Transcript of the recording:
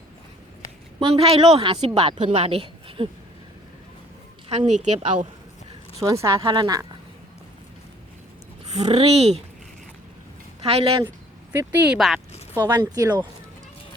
เมืองไทยโล50 บาทเพิ่นว่าเด้ ทางนี้เก็บเอา สวนสาธารณะ ฟรี Thailand 50 บาท for 1 kilo.